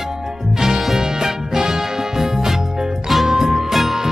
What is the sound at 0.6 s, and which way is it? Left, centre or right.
Music, centre.